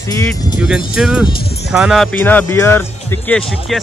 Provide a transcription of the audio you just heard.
Seat, you can chill, खाना पीना, beer, टिक्के शिक्के।